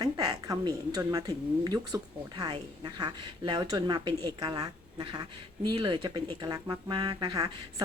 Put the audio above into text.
ตั้งแต่เขมรจนมาถึงยุคสุโขทัยนะคะ แล้วจนมาเป็นเอกลักษณ์นะคะ นี่เลยจะเป็นเอกลักษณ์มากๆนะคะ